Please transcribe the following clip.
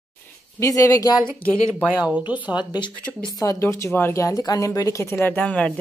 Biz eve geldik. Geleli bayağı oldu. Saat 5.30. Biz saat 4 civarı geldik. Annem böyle ketelerden verdi.